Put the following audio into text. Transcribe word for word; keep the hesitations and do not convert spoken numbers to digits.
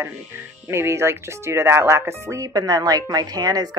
And maybe like just due to that lack of sleep, and then like my tan is